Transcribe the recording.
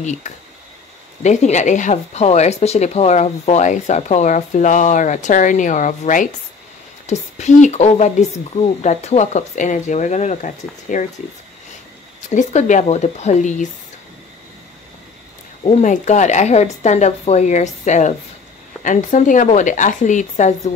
They think that they have power, especially power of voice or power of law or attorney or of rights, to speak over this group, that Two of Cups energy. We're going to look at it. Here it is. This could be about the police. Oh my God, I heard stand up for yourself. And something about the athletes as